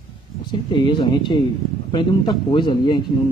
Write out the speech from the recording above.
Com certeza, a gente aprende muita coisa ali, a gente não.